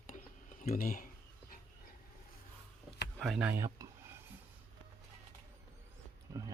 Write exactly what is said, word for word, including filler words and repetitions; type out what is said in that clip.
อยู่นี่ ภายในครับ